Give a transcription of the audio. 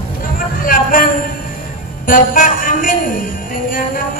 Nomor 8 Bapak Amin dengan nama